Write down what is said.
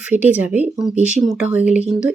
ফেটে যাবে এবং বেশি মোটা হয়ে গেলে কিন্তু।